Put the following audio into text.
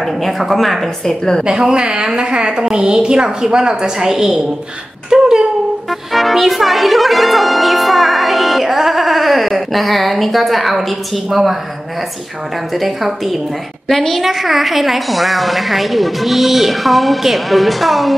อะไรเนี้ยเขาก็มาเป็นเซตเลยในห้องน้ำนะคะ ตรงนี้ที่เราคิดว่าเราจะใช้เอง ตึ้งดึง มีไฟด้วยกระจกมีไฟ นะคะ นี่ก็จะเอา Diptyque มาวางนะคะ สีขาวดำจะได้เข้าธีมนะ และนี่นะคะไฮไลท์ของเรานะคะ อยู่ที่ห้องเก็บหลุยส์วิตตอง